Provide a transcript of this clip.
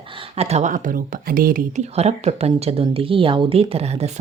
ಅಥವಾ ಅಪರೂಪ. ಅದೇ ರೀತಿ ಹೊರ ಪ್ರಪಂಚದೊಂದಿಗೆ ಯಾವುದೇ ತರಹದ.